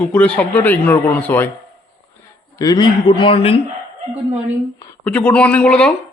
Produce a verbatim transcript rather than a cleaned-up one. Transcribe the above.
কুকুরের শব্দটা ইগনোর করুন সবাই। Rimi, good morning. Good morning. কিছু গুড মর্নিং বলে দাও।